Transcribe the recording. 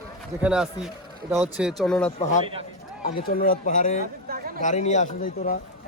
যেখানে আছি এটা হচ্ছে চন্দ্রনাথ পাহাড়। আগে চন্দ্রনাথ পাহাড়ে গাড়ি নিয়ে আসা যাইতো না।